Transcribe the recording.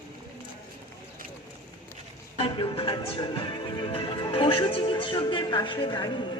রক্ষার জন্য পশু চিকিৎসকদের পাশে দাঁড়িয়ে।